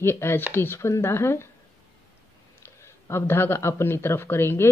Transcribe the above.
ये as stitch फंदा है। अब धागा अपनी तरफ करेंगे।